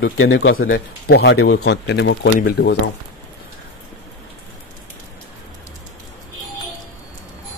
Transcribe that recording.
কেনেকুৱা আছিলে পঢ়াৰ টেবুলখন। তেনে মই কলিং বেলটো বজাওঁ।